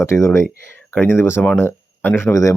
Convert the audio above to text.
നടത്തിയതോടെ കഴിഞ്ഞ ദിവസമാണ് അന്വേഷണ വിധേയമാക്കിയത്.